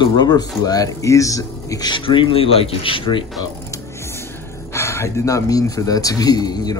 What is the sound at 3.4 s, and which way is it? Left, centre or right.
Speech, left.